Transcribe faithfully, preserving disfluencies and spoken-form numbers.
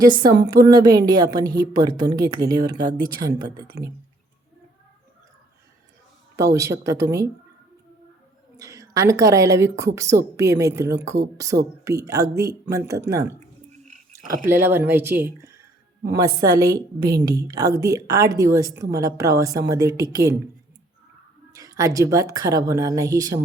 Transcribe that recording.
म्हणजे संपूर्ण भेंडी आपण ही परतून घेतलेली आहे बरं का, अगदी छान पद्धतीने पाहू शकता तुम्ही. आणि करायला बी खूप सोपी आहे मैत्रिणी, खूप सोपी. अगदी म्हणतात ना, आपल्याला बनवायची आहे मसाले भेंडी, अगदी आठ दिवस तुम्हाला प्रवासामध्ये टिकेन, अजिबात खराब होणार नाही. ही शंभर.